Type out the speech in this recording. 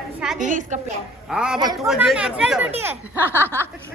शादी। दीदी इसका हाँ बस तू बस ये करती जा। ब्यूटी है।